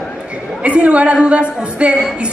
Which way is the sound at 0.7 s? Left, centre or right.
Right.